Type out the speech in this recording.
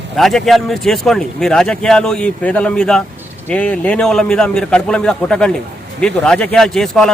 రాజకీయాలు మీరు చేసుకోండి. మీ రాజకీయాలు ఈ పేదల మీద, లేని వాళ్ళ మీద, మీరు కడుపుల మీద కొట్టకండి. మీకు రాజకీయాలు చేసుకోవాలని.